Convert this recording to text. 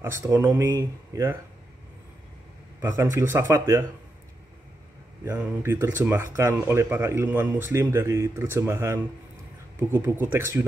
Astronomi ya, bahkan filsafat ya, yang diterjemahkan oleh para ilmuwan muslim dari terjemahan buku-buku teks.